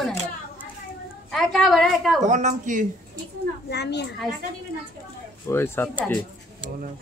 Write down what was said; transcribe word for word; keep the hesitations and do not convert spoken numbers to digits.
তোমার নাম কি? লামিয়া। ওই ছাত্রী।